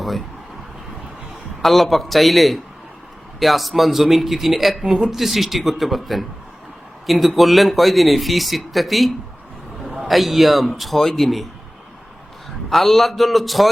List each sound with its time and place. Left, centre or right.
1.6 s speech: centre
12.7 s speech: centre